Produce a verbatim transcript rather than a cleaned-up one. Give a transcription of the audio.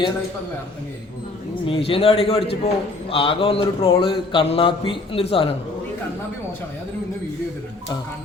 Life അത് വേറെ തന്നെയായിരിക്കും. മീശയും താടിയൊക്കെ പഠിച്ചപ്പോ ആകെ വന്നൊരു ട്രോള് കണ്ണാപ്പി എന്നൊരു സാധനമാണ്. ഈ കണ്ണാപ്പി മോശമാണ്. ഞാൻ അതിന് മുന്നേ വീഡിയോ ചെയ്തിട്ടുണ്ട്.